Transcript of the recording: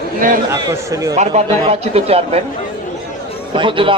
আকর্ষণীয় বারবার নির্বাচিত চেয়ারম্যান উপজেলা।